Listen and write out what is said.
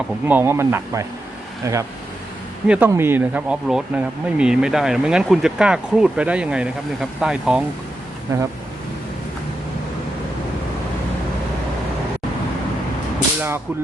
ผมมองว่ามันหนักไป นะครับ เนี่ยต้องมีนะครับออฟโรดนะครับ ไม่มีไม่ได้นะไม่งั้นคุณจะกล้าครูดไปได้ยังไงนะครับนี่ครับ ใต้ท้อง นะครับ เวลาคุณ